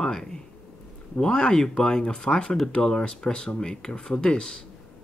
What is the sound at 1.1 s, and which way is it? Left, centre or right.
Speech, centre.